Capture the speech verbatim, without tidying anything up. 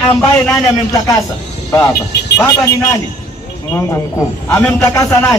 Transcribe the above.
Ambaye nani amemtakasa? Baba. Baba ni nani? Mungu mkuu. Amemtakasa nani?